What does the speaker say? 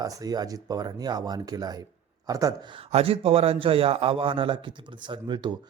असंही अजित पवारांनी आवाहन केलं आहे. अर्थात अजित पवारांच्या या आवाहनाला किती प्रतिसाद मिळतो?